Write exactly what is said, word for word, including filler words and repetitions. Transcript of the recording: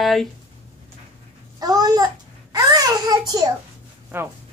I wanna, I wanna help you. Oh.